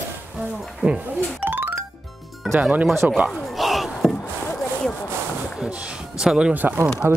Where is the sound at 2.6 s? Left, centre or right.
Right.